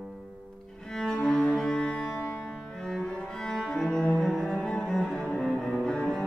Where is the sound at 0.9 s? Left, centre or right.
Centre.